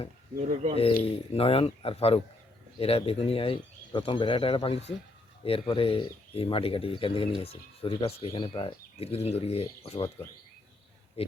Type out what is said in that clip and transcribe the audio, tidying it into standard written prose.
এই নয়ন আর ফারুক এরা বেগুনিয়ায় প্রথম বেড়াটা ভাঙছে, এরপরে এই মাটি কাটি এখান থেকে নিয়েছে। শরীফ আজকে এখানে প্রায় দীর্ঘদিন ধরিয়ে বসবাস করে। এই।